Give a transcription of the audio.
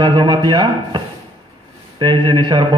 Jamatia, tei chini sir.